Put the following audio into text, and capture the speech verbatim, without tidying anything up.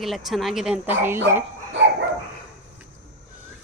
ಇಲ್ಲ, ಚೆನ್ನಾಗಿದೆ ಅಂತ ಹೇಳಿದೆ.